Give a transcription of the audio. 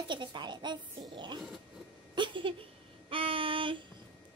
Let's get this started. Let's see here.